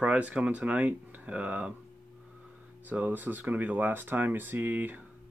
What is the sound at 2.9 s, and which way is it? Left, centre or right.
Speech, right.